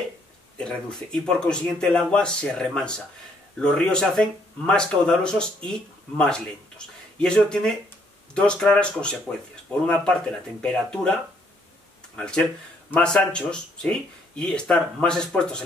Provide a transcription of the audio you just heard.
Reduce y por consiguiente el agua se remansa. Los ríos se hacen más caudalosos y más lentos. Y eso tiene dos claras consecuencias. Por una parte, la temperatura, al ser más anchos, ¿sí?, y estar más expuestos.